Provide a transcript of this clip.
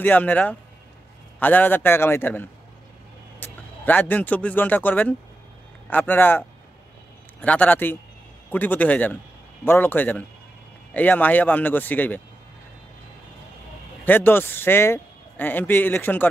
দিয়ে আপনারা হাজার হাজার টাকা কামাইতে পারবেন। রাত দিন 24 ঘন্টা করবেন, আপনারা রাতারাতি কোটিপতি হয়ে যাবেন, বড়লোক হয়ে যাবেন। এইয়া মাহিয়াব আপনাকে শিখাইবে। ফেরদৌস সে এমপি ইলেকশন।